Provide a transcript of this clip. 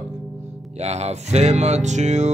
Jeg har 25.